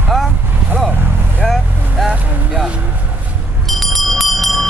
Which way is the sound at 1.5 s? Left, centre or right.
Centre.